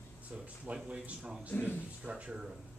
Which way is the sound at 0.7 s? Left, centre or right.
Right.